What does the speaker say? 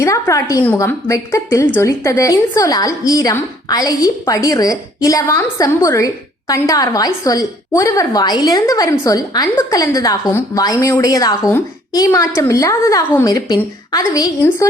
சீதா பிராட்டியின் முகம் வெட்கத்தில் ஜொலித்தது. இன்சொலால் ஈரம் அளையி படிறு இலவாம் செம்பொருள் கண்டார்வாய் சொல். ஒருவர் வாயிலிருந்து வரும் சொல் அன்பு கலந்ததாகவும் வாய்மையுடையதாகவும் ஏமாற்றம் இல்லாததாகவும் இருப்பின் அதுவே இன்சொல்.